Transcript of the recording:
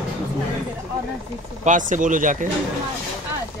पास से बोलो जाके।